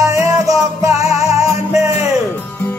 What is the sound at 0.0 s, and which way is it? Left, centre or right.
Music, right.